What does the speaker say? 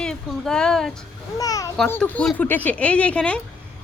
ফুল গাছ, কত ফুল ফুটেছে এই যে এখানে।